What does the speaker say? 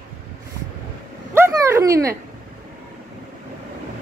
बहुत मारूंगी मैं।